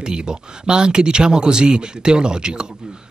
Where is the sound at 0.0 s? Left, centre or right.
Right.